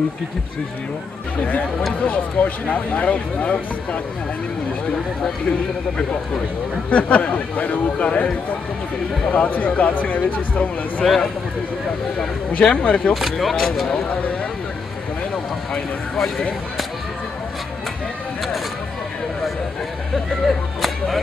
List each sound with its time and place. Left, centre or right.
2.0 s speech: left
6.9 s speech: left
12.5 s speech: left
13.1 s speech: centre
20.4 s whip: centre